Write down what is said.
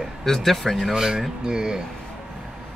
It was different, you know what I mean? Yeah.